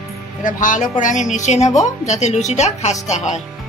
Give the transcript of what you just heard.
এটা ভালো করে আমি মিশিয়ে নেব যাতে লুচিটা খাস্তা হয়।